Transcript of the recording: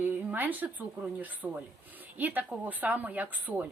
Менше цукру, ніж солі. І такого самого, як соль.